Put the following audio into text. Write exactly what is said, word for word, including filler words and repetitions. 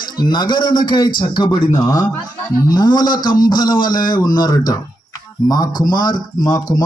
నగరనుకై చెక్కబడిన మూల కంభల వలె ఉన్నారట. మా కుమార్ మా కుమార్.